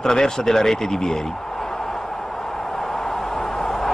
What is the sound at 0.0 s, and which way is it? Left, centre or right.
Speech, centre.